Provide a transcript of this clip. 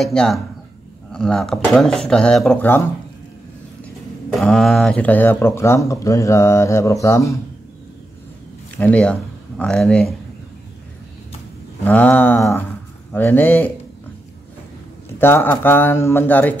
Naiknya. Nah, kebetulan sudah saya program. Sudah saya program, kebetulan sudah saya program. Ini ya. Nah, ini. Nah, kali ini kita akan mencari.